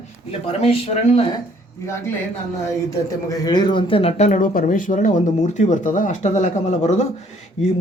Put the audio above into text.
ಇಲ್ಲಿ ಪರಮೇಶ್ವರನ ಈಗಾಗಲೇ ನಾನು ತಮಗೆ ಹೇಳಿರುವಂತೆ ನಟ್ಟ ನಡುವ ಪರಮೇಶ್ವರನ ಒಂದು ಮೂರ್ತಿ ಬರ್ತದೆ. ಅಷ್ಟದಳ ಕಮಲ ಬರೋದು ಈ.